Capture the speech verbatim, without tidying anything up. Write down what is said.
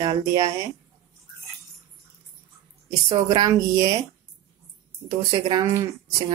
डाल दिया है। इस सौ ग्राम घी है, दो सौ ग्राम।